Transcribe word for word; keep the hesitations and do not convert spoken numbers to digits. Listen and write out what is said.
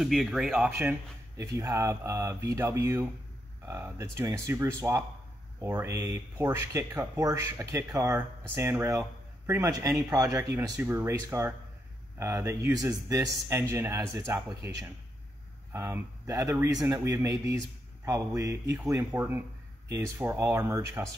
Would be a great option if you have a V W uh, that's doing a Subaru swap, or a Porsche kit car, Porsche, a kit car, a sandrail, pretty much any project, even a Subaru race car, uh, that uses this engine as its application. Um, the other reason that we have made these probably equally important is for all our merge customers.